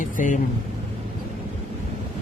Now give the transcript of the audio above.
ซึม